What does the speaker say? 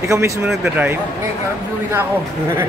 Ikaw mismo nagda-drive? Ngayon, uwi na ako.